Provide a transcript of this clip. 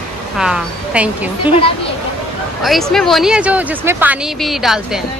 हाँ, thank you. और इसमें वो नहीं है जो जिसमें पानी भी डालते हैं?